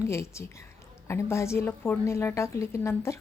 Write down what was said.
घ्यायची आणि भाजीला फोडणीला टाकली की नंतर.